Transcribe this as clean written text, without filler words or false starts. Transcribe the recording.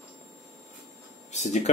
В CDK.